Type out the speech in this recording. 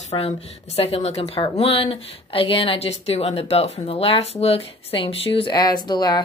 From the second look in part one. Again, I just threw on the belt from the last look, same shoes as the last.